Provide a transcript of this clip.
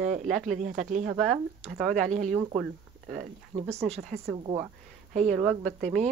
الأكلة دي هتاكليها بقى هتقعدي عليها اليوم كله، يعني بصي مش هتحسي بالجوع، هي الوجبة التمام.